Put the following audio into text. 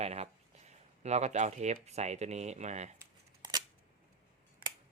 นะครับ เราก็จะเอาเทปใส่ตัวนี้มา